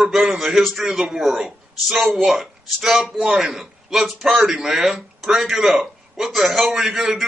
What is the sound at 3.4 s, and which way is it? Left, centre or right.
Speech, centre.